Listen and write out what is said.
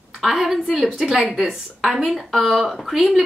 I haven't seen lipstick like this. I mean, cream.